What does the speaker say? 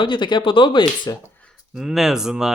Таке подобається? Не знаю.